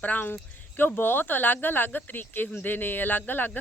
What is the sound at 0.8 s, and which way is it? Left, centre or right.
Speech, left.